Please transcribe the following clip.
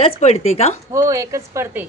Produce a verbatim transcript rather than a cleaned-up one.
एकच पडते का? हो, एकच पडते.